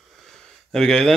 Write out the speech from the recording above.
There we go then.